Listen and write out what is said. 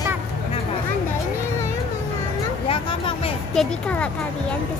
Anda ini saya mau ngomong. Ya ngomong, Miss. Jadi kalau kalian ke